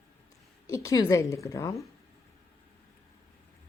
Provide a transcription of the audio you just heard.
250 gram.